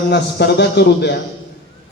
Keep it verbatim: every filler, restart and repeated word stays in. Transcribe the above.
स्पर्धा करू द्या.